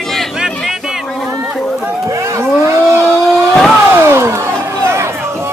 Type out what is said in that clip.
Left hand in. Whoa!